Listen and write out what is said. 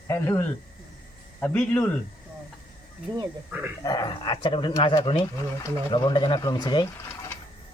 হ্যাঁ, লুল বিট লুল। দিয়ে দে। আচ্ছা, একটু নাড়াচাড়া করে নি, লবণটা যেন একটু মিশে যায়।